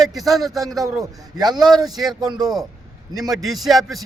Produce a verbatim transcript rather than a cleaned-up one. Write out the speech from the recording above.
ಕಿಸಾನ್ ಸಂಘದವರು ಎಲ್ಲರೂ ಸೇರಿಕೊಂಡು ನಿಮ್ಮ D C office.